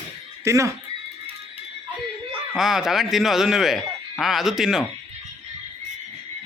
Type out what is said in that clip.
ತಿನ್ನು. ಹಾಂ, ತಗೊಂಡು ತಿನ್ನು ಅದನ್ನೂ. ಹಾಂ, ಅದು ತಿನ್ನು.